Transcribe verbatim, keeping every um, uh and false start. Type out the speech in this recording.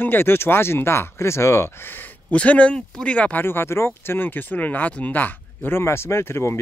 성장이 더 좋아진다. 그래서 우선은 뿌리가 발육하도록 저는 계순을 놔둔다. 이런 말씀을 드려봅니다.